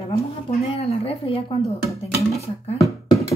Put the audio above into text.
La vamos a poner a la refri ya cuando lo tengamos acá.